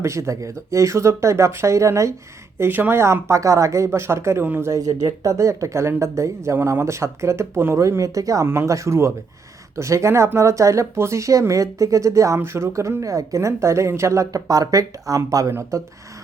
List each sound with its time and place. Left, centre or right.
0.0 s speech: right
2.6 s speech: right
3.0 s speech: right
12.4 s speech: right